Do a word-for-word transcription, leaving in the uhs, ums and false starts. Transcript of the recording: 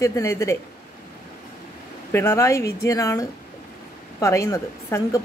ത്തിനെതിരെ പിണറായി വിജയനാണ് പറയുന്നത്. സംഘ.